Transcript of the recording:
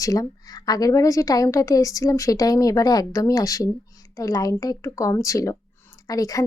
ছিলাম। আগেরবারে যে টাইমটাতে এসেছিলাম সেই টাইমে এবারে একদমই আসিনি, তাই লাইনটা একটু কম ছিল। আর এখান।